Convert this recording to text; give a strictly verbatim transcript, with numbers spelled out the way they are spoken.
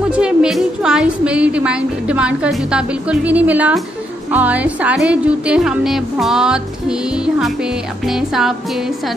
मुझे मेरी चॉइस, मेरी डिमांड डिमांड का जूता बिल्कुल भी नहीं मिला और सारे जूते हमने बहुत ही यहाँ पे अपने हिसाब के।